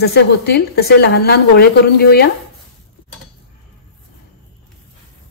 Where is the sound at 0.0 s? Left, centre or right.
Left.